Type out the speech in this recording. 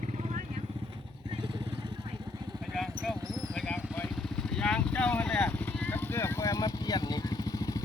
ขยางเจ้าหูขยางไฟ ยางเจ้าหั่นแหละกับเกลือคอยเอามาเปลี่ยนนี่